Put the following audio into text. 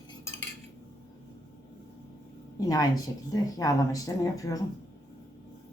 Yine aynı şekilde yağlama işlemi yapıyorum.